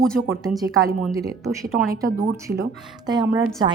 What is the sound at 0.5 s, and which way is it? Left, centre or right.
A woman's voice, centre.